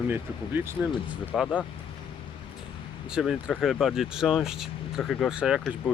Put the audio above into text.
W miejscu publicznym, więc wypada. Dzisiaj będzie trochę bardziej trząść, trochę gorsza jakość, bo